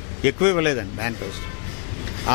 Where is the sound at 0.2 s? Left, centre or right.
Centre.